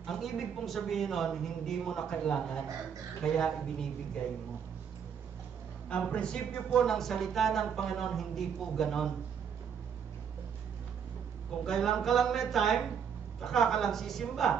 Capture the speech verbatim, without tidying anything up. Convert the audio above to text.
Ang ibig pong sabihin nun, hindi mo na kailangan, kaya ibinibigay mo. Ang prinsipyo po ng salita ng Panginoon, hindi po ganon. Kung kailan ka lang may time, saka ka lang sisimba.